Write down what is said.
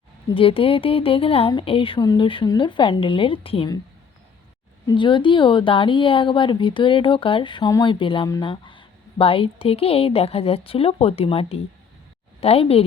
যেতে যেতেই দেখলাম এই সুন্দর সুন্দর প্যান্ডেলের থিম। যদিও দাঁড়িয়ে একবার ভিতরে ঢোকার সময় পেলাম না, বাইরে থেকেই দেখা যাচ্ছিল প্রতিমাটি, তাই বেরিয়ে।